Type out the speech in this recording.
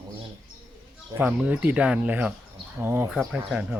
ขวามือตีด้านเลยครับอ๋อครับพระอาจารย์ครับ